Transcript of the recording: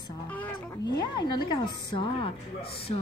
Soft. Yeah, I know. Look at how soft.